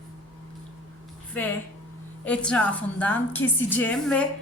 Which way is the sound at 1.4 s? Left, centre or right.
Centre.